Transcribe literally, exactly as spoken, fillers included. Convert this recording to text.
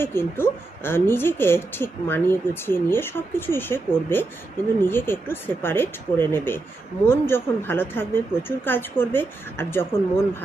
কিন্তু নিজেকে ঠিক মানিয়ে গুছিয়ে নিয়ে সব কিছুই সে করবে, কিন্তু নিজেকে একটু সেপারেট করে নেবে। মন যখন ভালো থাকবে প্রচুর কাজ করবে, আর যখন মন।